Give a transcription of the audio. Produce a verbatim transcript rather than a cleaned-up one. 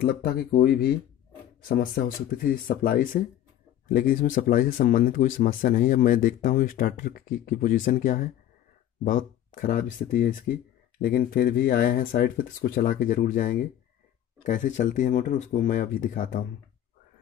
मतलब था कि कोई भी समस्या हो सकती थी इस सप्लाई से, लेकिन इसमें सप्लाई से संबंधित कोई समस्या नहीं है। अब मैं देखता हूँ स्टार्टर की, की पोजीशन क्या है। बहुत ख़राब स्थिति है इसकी, लेकिन फिर भी आए हैं साइड पे तो इसको चला के ज़रूर जाएंगे। कैसे चलती है मोटर उसको मैं अभी दिखाता हूँ।